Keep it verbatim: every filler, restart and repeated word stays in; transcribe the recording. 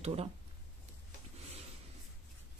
Altura.